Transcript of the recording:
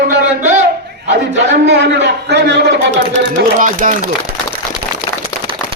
ఉన్నాడంటే అది జగన్మోహన్ రెడ్డి ఒక్కడే నిలబడిపోతాడు. మూడు రాజధానులు.